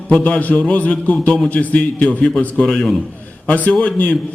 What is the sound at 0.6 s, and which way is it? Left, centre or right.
Speech, left.